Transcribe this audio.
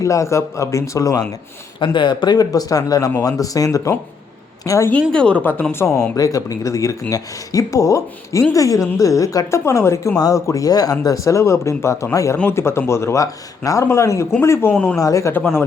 Hub அப்படின்னு சொல்லுவாங்க. அந்த ப்ரைவேட் பஸ் ஸ்டாண்டில் நம்ம வந்து சேர்ந்துட்டோம். இங்கே ஒரு 10 நிமிஷம் பிரேக் அப்படிங்கிறது இருக்குங்க. இப்போது இங்கே இருந்து கட்டப்பனை வரைக்கும் ஆகக்கூடிய அந்த செலவு அப்படின்னு பார்த்தோம்னா 219 ரூபா. நார்மலாக நீங்கள் குமிளி போகணுன்னாலே கட்டப்பனை.